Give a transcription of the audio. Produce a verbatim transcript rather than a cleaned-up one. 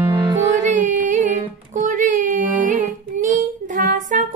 করে করে নি ধা সা।